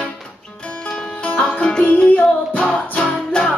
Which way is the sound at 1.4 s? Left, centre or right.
Centre.